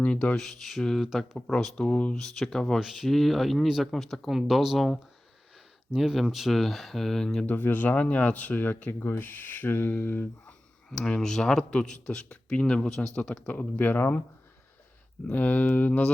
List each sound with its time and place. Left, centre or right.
0.0 s speech: left
0.3 s speech: centre
1.0 s speech: centre
1.5 s speech: centre
2.2 s speech: centre
6.0 s speech: centre
7.4 s speech: left
10.9 s speech: centre
13.5 s speech: left
15.3 s speech: left